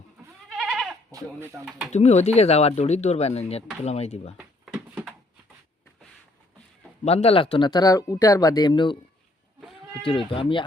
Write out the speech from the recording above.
তুমি ওদিকে যাও আর দড়ি দৌড়বা না, তোলা মারি দিবা। বান্দা লাগতো না, তারা উঠার বাদে এমনিও ক্ষতি রইব। আমি।